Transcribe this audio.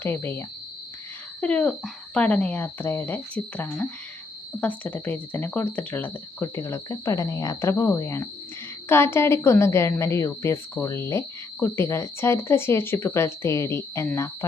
Subscribe ചെയ്യാം. ഒരു പഠനയാത്രയുടെ ചിത്രമാണ് ഫസ്റ്റത്തെ പേജിൽ തന്നെ കൊടുത്തിട്ടുള്ളത്. കുട്ടികളൊക്കെ പഠനയാത്ര പോവുകയാണ്. കാറ്റാടിക്കുന്ന് ഗവൺമെൻറ് UP സ്കൂളിലെ കുട്ടികൾ ചരിത്രശേഷിപ്പുകൾ തേടി എന്ന.